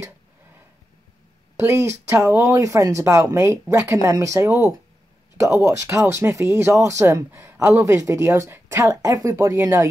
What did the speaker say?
Please tell all your friends about me. Recommend me. Say, oh, you've got to watch Carl Smithey. He's awesome. I love his videos. Tell everybody you know.